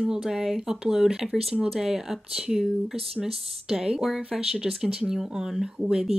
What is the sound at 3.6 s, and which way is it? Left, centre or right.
Speech, centre.